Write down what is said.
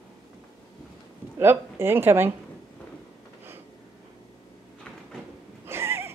Oh, incoming.